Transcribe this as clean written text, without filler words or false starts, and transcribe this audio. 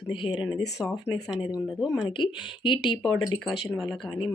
Hair అనేది softness అనేది ఉండదు. మనకి ఈ tea powder decoction వల్ల కానీ.